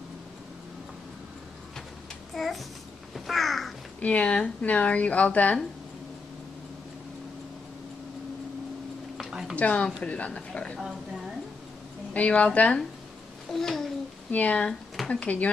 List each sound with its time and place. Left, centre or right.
2.3 s a child's voice: centre
3.3 s crow: centre
4.0 s speech: centre
9.1 s a sound: centre
9.6 s speech: centre
10.8 s a woman's voice: centre
12.1 s speech: centre
13.5 s a sound: centre
14.3 s speech: centre